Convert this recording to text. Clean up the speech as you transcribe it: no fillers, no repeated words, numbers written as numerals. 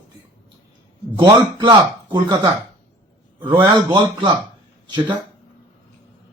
Golf club, Kolkata royal golf club, সেটা।